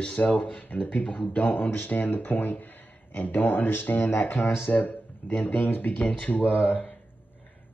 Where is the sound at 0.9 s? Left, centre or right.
Left.